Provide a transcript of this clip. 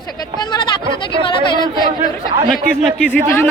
शकत, पण मला दाखवत होतं की मला बैलांचं हे करू शकते. नक्कीच नक्कीच, ही तुझी.